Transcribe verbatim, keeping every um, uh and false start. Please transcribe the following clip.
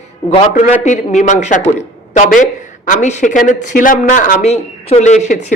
ঘটনাটির মীমাংসা করি। তবে আমি সেখানে ছিলাম না, আমি চলে এসেছি।